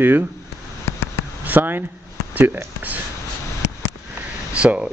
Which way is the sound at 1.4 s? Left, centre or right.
Right.